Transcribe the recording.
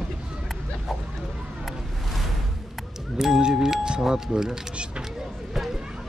Bu ince bir sanat böyle işte.